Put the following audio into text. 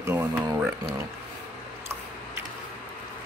Going on right now.